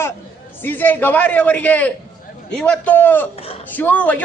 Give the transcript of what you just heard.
CJ ಗವಾರಿ ಅವರಿಗೆ ಇವತ್ತು shoe.